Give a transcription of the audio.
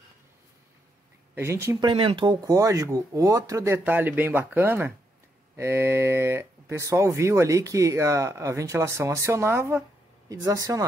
A gente implementou o código. Outro detalhe bem bacana, o pessoal viu ali que a ventilação acionava e desacionava.